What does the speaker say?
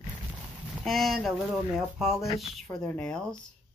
And a little nail polish for their nails.